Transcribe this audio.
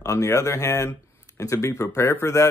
on the other hand. And to be prepared for that,